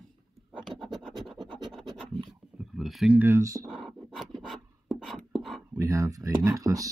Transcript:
Look over the fingers. We have a necklace.